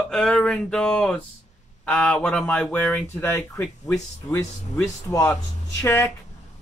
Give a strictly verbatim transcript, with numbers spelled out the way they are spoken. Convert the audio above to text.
Indoors. Uh, what am I wearing today? Quick wrist, wrist, wristwatch check.